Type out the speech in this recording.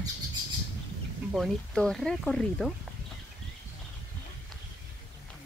Bonito recorrido.